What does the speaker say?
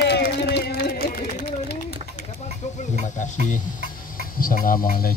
Terima kasih. Assalamualaikum.